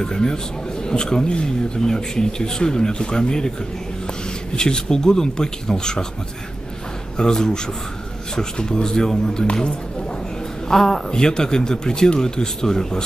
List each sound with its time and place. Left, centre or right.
0.0 s speech: centre
4.6 s speech: centre
7.2 s speech: centre
10.7 s a man's voice: centre
11.1 s speech: centre